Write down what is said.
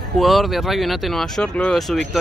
Jugador de Rugby United Nueva York luego de su victoria.